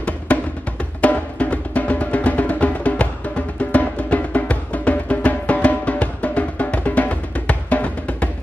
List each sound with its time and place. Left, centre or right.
0.3 s music: centre